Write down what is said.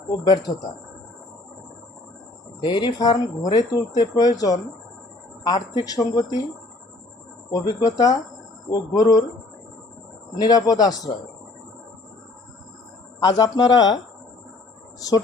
ও ব্যর্থতা। Dairy farm গড়ে তুলতে প্রয়োজন আর্থিক সঙ্গতি, অভিজ্ঞতা ও গরুর নিরাপদ আশ্রয়। আজ আপনারা ছোট।